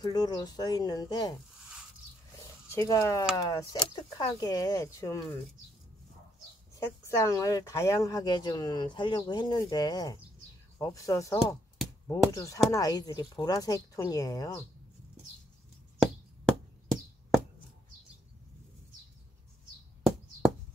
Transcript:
블루로 써 있는데 제가 세트하게 좀 색상을 다양하게 좀 살려고 했는데 없어서 모두 산 아이들이 보라색 톤이에요.